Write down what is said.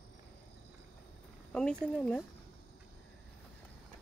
お水飲む？